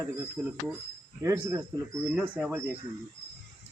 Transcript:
గ్రస్తులకు, AIDS గ్రస్తులకు ఎన్నో సేవలు చేసింది.